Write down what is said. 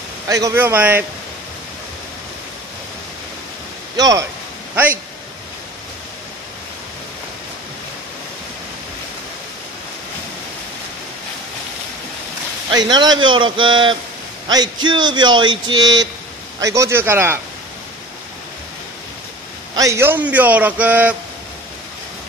はい、5秒前。よーい、はい。はい、7秒6。はい、9秒1。はい、50から。はい、4秒6。